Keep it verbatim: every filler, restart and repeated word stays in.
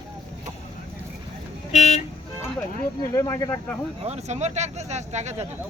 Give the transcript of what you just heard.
आमचा हिरो तुम्ही लय मागे टाकता हो. हो, समोर टाकतो, टाकत जातो.